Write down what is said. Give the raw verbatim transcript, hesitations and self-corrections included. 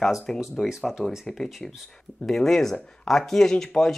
Caso temos dois fatores repetidos. Beleza? Aqui a gente pode